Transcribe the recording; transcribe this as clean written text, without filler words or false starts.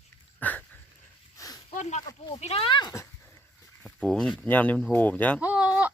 ก้นเอากระปูพี่น้อง ปูมันยามนี้มันโหมจัง โห.